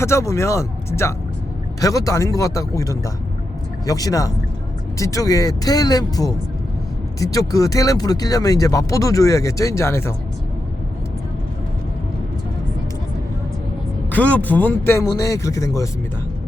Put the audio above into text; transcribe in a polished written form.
찾아보면 진짜 별것도 아닌 것 같다고 꼭 이런다. 역시나 뒤쪽에 테일램프, 뒤쪽 그 테일램프를 끼려면 이제 맞보도 줘야겠죠, 이제 안에서. 그 부분 때문에 그렇게 된 거였습니다.